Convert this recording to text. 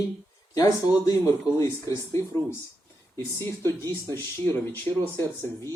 Князь Володимир колись хрестив Русь, і всі, хто дійсно щиро, від щирого серця.